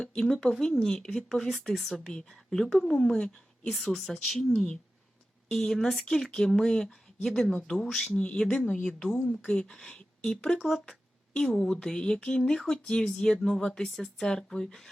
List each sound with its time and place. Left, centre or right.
0.0 s a woman's voice: centre
1.5 s speech: centre
2.0 s a woman's voice: centre
3.7 s a woman's voice: centre